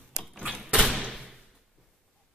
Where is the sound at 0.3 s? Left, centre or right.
Centre.